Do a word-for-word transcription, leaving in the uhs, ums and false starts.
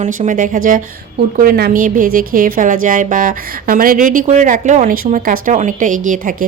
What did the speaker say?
অনেক সময় দেখা যায় হুট করে নামিয়ে ভেজে খেয়ে ফেলা যায়, বা মানে রেডি করে রাখলেও অনেক সময় কাজটা অনেকটা এগিয়ে থাকে।